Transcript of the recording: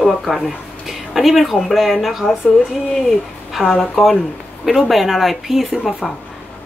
อวกาศหน่อย อันนี้เป็นของแบรนด์นะคะ ซื้อที่พารากอน ไม่รู้แบรนด์อะไรพี่ซื้อมาฝาก